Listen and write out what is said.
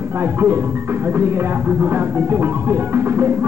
Like this. I dig it out, this without the show shit.